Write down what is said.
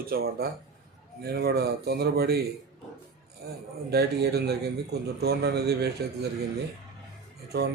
వచ్చామంట. నేను కూడా తొందరపడి డైరెక్ట్గా వేయడం జరిగింది. కొంచెం టోనర్ అనేది వేస్ట్ అయితే జరిగింది. చూడండి.